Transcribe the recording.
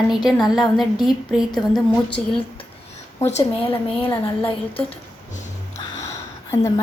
பண்ணிவிட்டு நல்லா வந்து டீப் ப்ரீத்து வந்து மூச்சு இழுத்து, மூச்சை மேலே மேலே நல்லா இழுத்துட்டு அந்த.